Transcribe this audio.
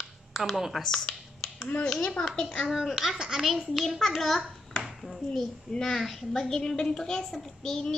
Among Us. Among ini popit Among Us ada yang segi empat loh. Nih, nah bagian bentuknya seperti ini.